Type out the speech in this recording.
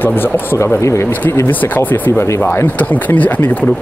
Glaube ich, auch sogar bei Rewe. Ihr wisst, ich kaufe hier viel bei Rewe ein, darum kenne ich einige Produkte.